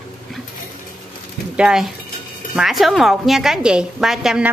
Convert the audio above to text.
Rồi, mã số 1 nha các anh chị, 350.